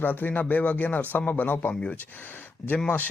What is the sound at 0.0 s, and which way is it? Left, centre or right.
A man's voice, left.